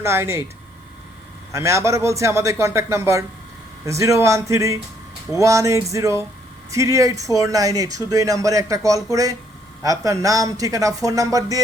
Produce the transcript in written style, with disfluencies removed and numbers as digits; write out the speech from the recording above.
98। আমি আবারও বলছি, আমাদের কন্ট্যাক্ট নাম্বার 01318038498। শুধু এই নাম্বারে একটা কল করে আপনার নাম, ঠিকানা, ফোন নাম্বার দিয়ে।